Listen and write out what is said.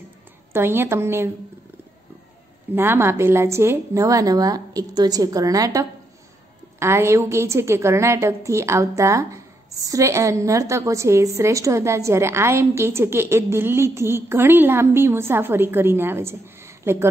તો અહીંયા તમને નામ આપેલા છે નવા નવા. એક તો છે કર્ણાટક. આ એવું કહે છે કે કર્ણાટકથી આવતા નર્તકો છે એ શ્રેષ્ઠ હતા, જ્યારે આ એમ કહે છે કે એ દિલ્હીથી ઘણી લાંબી મુસાફરી કરીને આવે છે. એટલે.